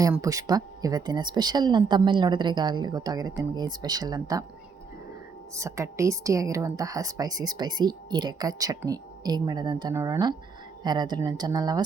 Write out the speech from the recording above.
M ಪುಷ್ಪ. ಇವತ್ತಿನ special ನನ್ನ ತಮ್ಮಲ್ಲಿ ನೋಡಿದ್ರೆ ಈಗಾಗಲೇ ಗೊತ್ತಾಗಿರುತ್ತೆ ನಿಮಗೆ ಏನು ಸ್ಪೆಷಲ್ ಅಂತ. ಸಖತ್ ಟೇಸ್ಟಿಯಾಗಿರುವಂತಹ ಸ್ಪೈಸಿ ಸ್ಪೈಸಿ ಹೀರೆಕಾಯಿ ಚಟ್ನಿ ಹೇಗೆ ಮಾಡೋದಂತ ನೋಡೋಣ. ಯಾರಾದರೂ ನನ್ನ ಚಾನಲ್ನ